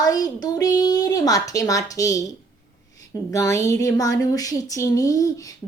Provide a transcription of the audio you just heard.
দূরের মাঠে মাঠে। গাঁয়ের মানুষ চিনি।